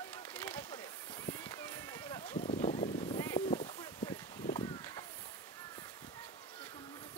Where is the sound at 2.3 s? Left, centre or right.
Left.